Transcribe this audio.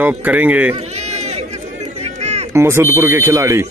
करेंगे मसूदपुर के खिलाड़ी।